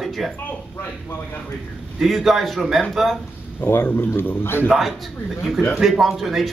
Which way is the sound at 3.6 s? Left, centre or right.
Left.